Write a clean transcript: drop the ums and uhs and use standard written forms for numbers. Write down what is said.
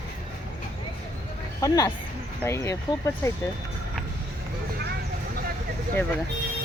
50. बाई, खूपच आहे इथं. हे बघा.